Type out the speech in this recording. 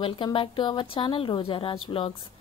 Welcome back to our channel Roja Raj vlogs.